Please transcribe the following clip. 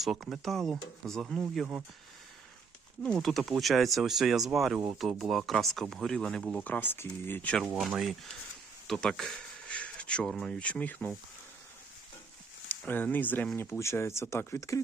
Кусок металу, загнув його. Ну, тут, виходить, ось я зварював, то була краска обгоріла, не було краски червоної, то так чорною чміхнув. Низ ремені, виходить, так відкритий.